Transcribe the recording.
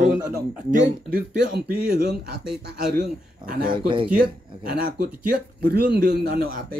រឿងទាញអំពីរឿងអតីត រឿងអនាគតជាតិ អនាគតជាតិ រឿងនៅអតី